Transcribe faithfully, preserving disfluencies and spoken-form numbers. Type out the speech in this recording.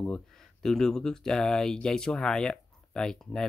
Người, tương đương với cước uh, dây số hai á. Đây, đây.